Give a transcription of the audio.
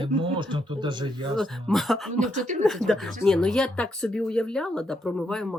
Можна, тут даже ясно. Ну, не в 14 Да. років. Ні, ну я так собі уявляла, да, промиваю.